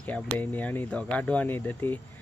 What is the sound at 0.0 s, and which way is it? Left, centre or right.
Speech, centre.